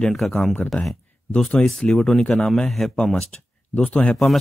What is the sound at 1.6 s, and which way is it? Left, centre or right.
Speech, left.